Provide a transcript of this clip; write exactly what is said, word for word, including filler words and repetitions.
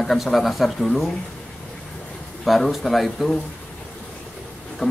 Akan sholat asar dulu, baru setelah itu.